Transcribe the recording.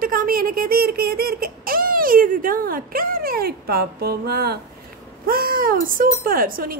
காமி, எனக்கு எது இருக்கு, எது இருக்கு? ஏய், இதுதான் கரெக்ட். பாப்போமா? Wow, super. So நீங்க